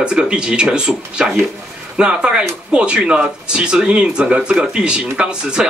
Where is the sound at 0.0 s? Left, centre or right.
Centre.